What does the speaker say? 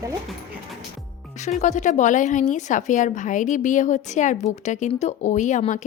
আসল কথাটা বলাই হয়নি, সাফিয়ার ভাইয়েরই বিয়ে হচ্ছে আর বুকটা কিন্তু ওই আমাকে।